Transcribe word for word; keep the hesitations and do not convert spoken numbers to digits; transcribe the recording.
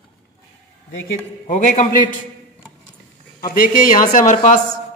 देखिए हो गए कंप्लीट। अब देखिए यहाँ से हमारे पास।